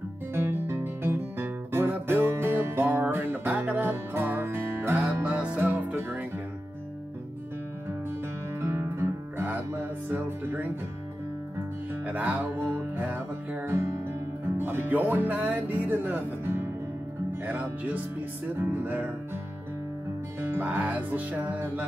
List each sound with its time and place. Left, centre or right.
0.3 s guitar: right
3.1 s music: right
8.5 s music: right
12.0 s music: centre
20.3 s music: right